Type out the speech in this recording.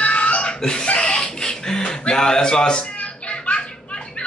Nah, that's why I.